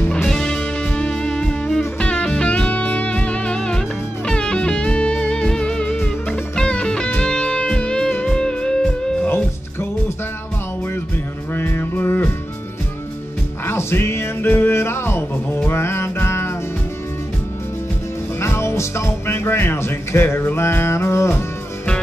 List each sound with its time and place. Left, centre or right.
0.3 s music: centre
5.9 s music: left
6.5 s music: centre
9.3 s music: left
11.5 s music: left
13.7 s music: left
18.4 s music: left